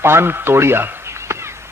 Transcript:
પાન તોડી આપ.